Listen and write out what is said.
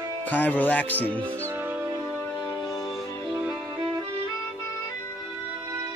Kind of relaxing.